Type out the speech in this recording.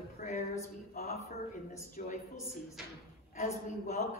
Prayers we offer in this joyful season as we welcome.